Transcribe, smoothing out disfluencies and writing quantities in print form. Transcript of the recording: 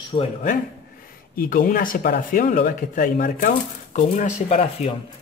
Suelo, ¿eh? Y con una separación, lo ves que está ahí marcado, con una separación.